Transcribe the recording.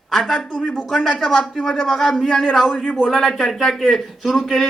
आता तुम्ही भूखंडाच्या बाबतीमध्ये बघा, मी आणि राहुलजी बोलायला चर्चा सुरू केली.